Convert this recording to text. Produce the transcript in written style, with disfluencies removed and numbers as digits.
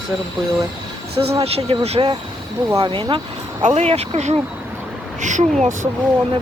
Зробили. Це значить, вже була війна. Але я ж кажу, шуму особливо не.